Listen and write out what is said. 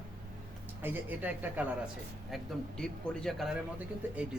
এই যে এটা একটা কালার আছে, একদম ডিপ কলিজা কালারের মধ্যে কিন্তু এই।